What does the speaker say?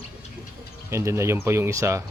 And then ayun po yung isa.